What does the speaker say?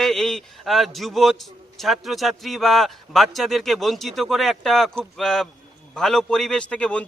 এই যুব ছাত্রছাত্রী বা বাচ্চাদেরকে বঞ্চিত করে একটা খুব ভালো পরিবেশ থেকে বঞ্চিত।